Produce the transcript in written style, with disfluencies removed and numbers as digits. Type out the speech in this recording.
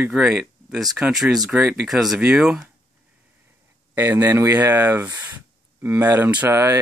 Great. This country is great because of you. And then we have Madam Chai.